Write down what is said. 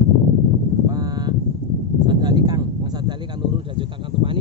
Pak Sadali Kang Sadali, Kang Nurul dan juga Kang Tupani.